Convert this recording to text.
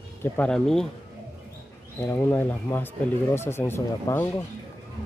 Que para mí era una de las más peligrosas en Soyapango.